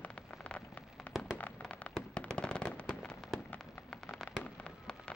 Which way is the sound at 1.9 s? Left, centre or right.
Centre.